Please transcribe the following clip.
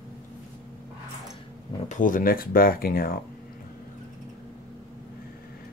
I'm going to pull the next backing out.